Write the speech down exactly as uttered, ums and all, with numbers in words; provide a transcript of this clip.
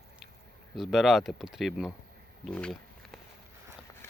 Збирати потрібно дуже.